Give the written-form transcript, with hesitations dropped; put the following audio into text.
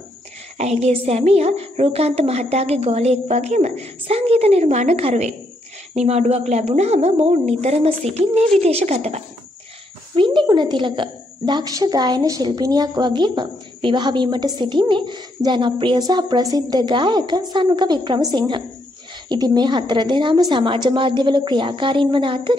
ඇයගේ සැමියා රූකාන්ත මහතාගේ ගෝලයෙක් වගේම සංගීත නිර්මාණකරුවෙක්. නිවාඩුවක් ලැබුණාම මොවුන් නිතරම සිටින්නේ විදේශගතවයි. වින්ඩි ගුණතිලක දක්ෂ ගායන ශිල්පිනියක් වගේම විවාහ වීමට සිටින්නේ ජනප්‍රිය සහ ප්‍රසිද්ධ ගායක සනුක වික්‍රමසිංහ. ඉතින් මේ හතර දෙනාම සමාජ මාධ්‍යවල ක්‍රියාකාරීන් වන අතර.